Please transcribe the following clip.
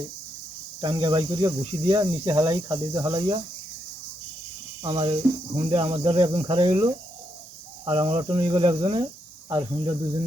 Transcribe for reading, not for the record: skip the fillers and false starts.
টাঙ্গা by করিয়া ঘুষি দিয়া নিচে হালাই খাদিতে হালাইয়া আমার হুন্ডা আমার দ্বারা একজন খারাপ এলো, আর আমার অটো নিয়ে গেলো একজনে, আর হুন্ডা দুজনে।